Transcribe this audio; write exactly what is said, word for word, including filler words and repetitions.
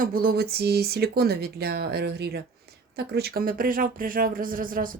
Було оці силіконові для аерогріля. Так ручками прижав, прижав, раз, раз, раз.